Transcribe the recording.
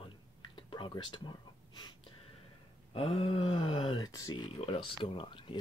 On progress tomorrow. Let's see what else is going on.